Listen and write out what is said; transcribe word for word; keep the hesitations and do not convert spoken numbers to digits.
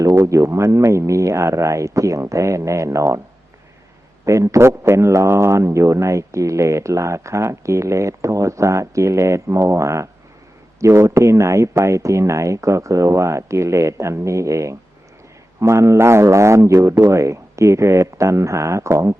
รู้อยู่มันไม่มีอะไรเที่ยงแท้แน่นอน เป็นทุกข์เป็นร้อนอยู่ในกิเลสราคะกิเลสโทสะกิเลสโมหะ อยู่ที่ไหนไปที่ไหนก็คือว่ากิเลสอันนี้เอง มันเล่าร้อนอยู่ด้วยกิเลสตัณหาของ